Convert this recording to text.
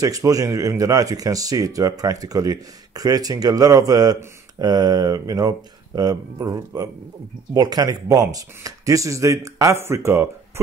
Explosion in the night, you can see it practically creating a lot of volcanic bombs. This is the Africa.